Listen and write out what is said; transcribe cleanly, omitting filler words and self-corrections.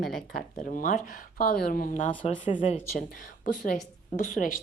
Melek kartlarım var. Fal yorumumdan sonra sizler için bu süreçte.